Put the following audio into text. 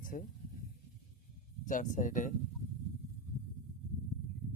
আছে চার সাইডে।